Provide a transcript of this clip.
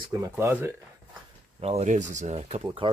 Basically my closet, and all it is is a couple of car.